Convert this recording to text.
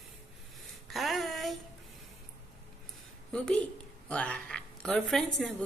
Hi! Bubi! Wow! We're friends na, Bubi.